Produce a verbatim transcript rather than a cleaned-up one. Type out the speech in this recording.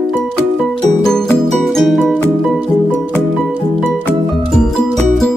(no speech)